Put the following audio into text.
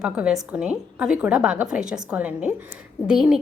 వేసుకుని అవి కూడా బాగా ఫ్రై చేసుకోవాలండి. దీనికి.